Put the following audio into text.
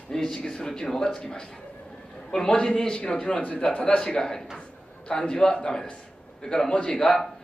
認識する機能がつきました。この文字認識の機能については、正しいが入ります。漢字はダメです。それから文字が。